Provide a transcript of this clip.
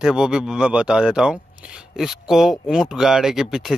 थे वो भी मैं बता देता हूँ। इसको ऊँट गाड़े के पीछे।